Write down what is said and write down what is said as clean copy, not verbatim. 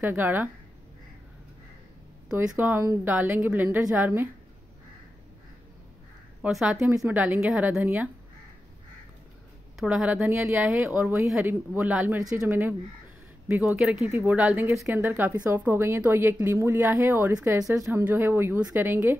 का गाढ़ा। तो इसको हम डालेंगे ब्लेंडर जार में और साथ ही हम इसमें डालेंगे हरा धनिया। थोड़ा हरा धनिया लिया है और वही हरी वो लाल मिर्ची जो मैंने भिगो के रखी थी वो डाल देंगे इसके अंदर। काफ़ी सॉफ्ट हो गई हैं। तो ये एक लीमू लिया है और इसका एसेंस हम जो है वो यूज़ करेंगे।